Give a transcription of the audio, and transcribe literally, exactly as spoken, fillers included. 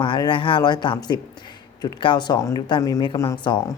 มาได้ ห้าร้อยสามสิบจุดเก้าสอง นิวตันมิลลิเมตรกำลังสอง